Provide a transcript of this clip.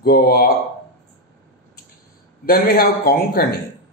Goa. Then we have Konkani.